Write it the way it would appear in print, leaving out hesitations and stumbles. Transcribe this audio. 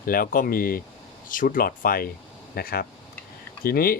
แล้วก็มีชุดหลอดไฟนะครับ ทีนี้